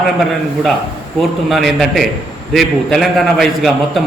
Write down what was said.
మెంబర్లను కూడా కోరుతున్నాను ఏంటంటే, రేపు తెలంగాణ వైజ్గా మొత్తం.